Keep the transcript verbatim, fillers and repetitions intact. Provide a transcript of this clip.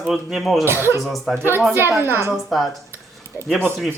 Bo nie może tak to zostać. Nie może Chodź ze tak to mną. Zostać. Nie, bo ty mi